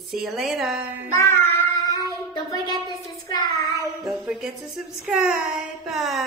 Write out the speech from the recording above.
See you later. Bye. Don't forget to subscribe. Don't forget to subscribe. Bye.